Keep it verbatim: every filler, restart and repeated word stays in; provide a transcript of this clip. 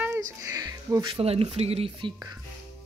Vou-vos falar no frigorífico.